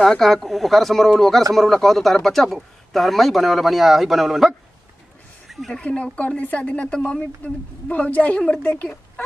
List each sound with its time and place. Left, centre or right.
0.2 s a man's voice: centre
5.5 s a sound: centre
6.1 s a woman's voice: left